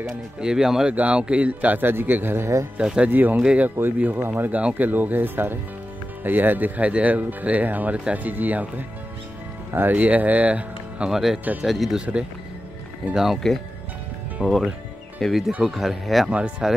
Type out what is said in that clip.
ये भी हमारे गांव के ही चाचा जी के घर है, चाचा जी होंगे या कोई भी हो, हमारे गांव के लोग हैं सारे। यह दिखाई दे रहे खड़े हैं हमारे चाची जी यहाँ पे, और यह है हमारे चाचा जी दूसरे गांव के। और ये भी देखो घर है हमारे सारे।